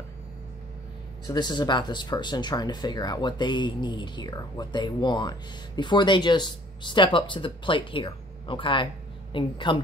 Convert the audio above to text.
So this is about this person trying to figure out what they need here, what they want, before they just step up to the plate here, okay? And come.